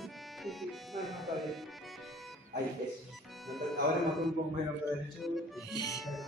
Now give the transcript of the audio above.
Sí, más para derecho. Ahí, eso. Ahora mejor un poco más para derecho.